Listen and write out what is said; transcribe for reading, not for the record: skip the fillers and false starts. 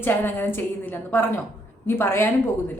ചായൻ അങ്ങനെ ചെയ്യുന്നില്ല എന്ന് പറഞ്ഞോ? ഇനി പറയാനും പോകുന്നില്ല.